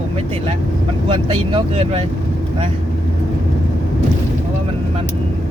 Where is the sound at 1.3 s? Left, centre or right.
Right.